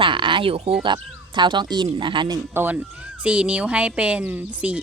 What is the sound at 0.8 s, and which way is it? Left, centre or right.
Speech, right.